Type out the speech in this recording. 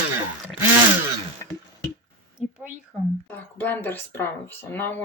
І поїхали. Так, блендер справився. На.